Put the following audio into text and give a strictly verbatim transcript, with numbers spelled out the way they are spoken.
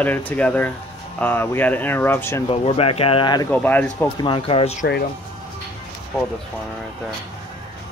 It together. Uh, we had an interruption, but we're back at it. I had to go buy these Pokemon cards, trade them. Hold this one right there.